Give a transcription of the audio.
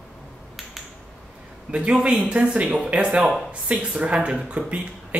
The UV intensity of SL6300 could be